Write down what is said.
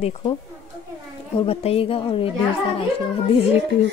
देखो और बताइएगा और ढेर सारा आशीर्वाद दीजिए।